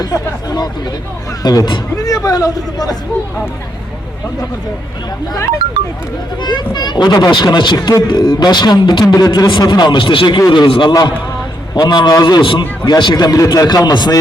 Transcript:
16 bilet. Evet. Bunu niye bayan aldırdın bana? O da başkana çıktı. Başkan bütün biletleri satın almış. Teşekkür ediyoruz. Allah ondan razı olsun. Gerçekten biletler kalmasın.